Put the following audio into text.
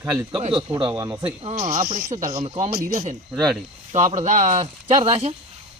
ખાલી કબજો છોડાવવાનો છે. હા, આપણે શું તાર અમે કોમ દીધો છે ને. રેડી. તો આપણે ચાર દાશે.